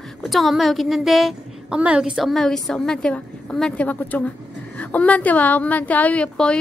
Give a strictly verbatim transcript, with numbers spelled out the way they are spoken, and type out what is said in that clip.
꽃종아, 엄마 여기 있는데. 엄마 여기 있어. 엄마 여기 있어. 엄마한테 와. 엄마한테 와, 꽃종아. 엄마한테 와. 엄마한테. 아유, 예뻐.